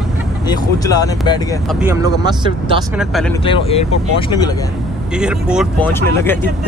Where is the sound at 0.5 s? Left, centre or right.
Centre.